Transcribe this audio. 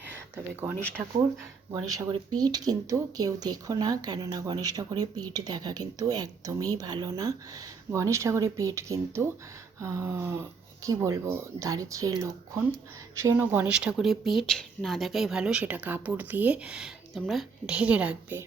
তবে গণেশ ঠাকুরের পিঠ কিন্তু কেউ দেখো না, কেননা গণেশ ঠাকুরের পিঠ দেখা কিন্তু একদমই ভালো না। গণেশ ঠাকুরের পিঠ কিন্তু কি বলবো, দারিদ্র্যের লক্ষণ। সেজন্য গণেশ ঠাকুরের পিঠ না দেখাই ভালো, সেটা কাপড় দিয়ে তোমরা ঢেকে রাখবে।